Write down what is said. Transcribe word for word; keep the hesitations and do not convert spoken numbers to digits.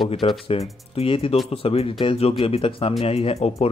की तरफ से। तो ये थी दोस्तों सभी डिटेल्स जो कि अभी तक सामने आई है ओप्पो।